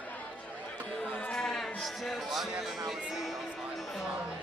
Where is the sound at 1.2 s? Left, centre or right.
Left.